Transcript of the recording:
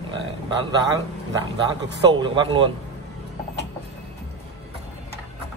Đấy, bán giá giảm giá cực sâu cho các bác luôn.